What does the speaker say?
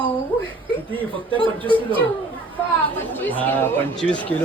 किती? फक्त 25 किलो. हा, 25 किलो.